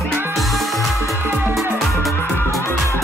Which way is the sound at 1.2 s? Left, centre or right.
Right.